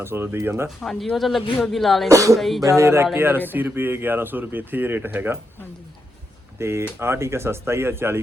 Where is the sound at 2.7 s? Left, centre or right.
Right.